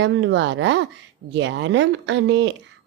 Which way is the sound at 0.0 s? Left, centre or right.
Right.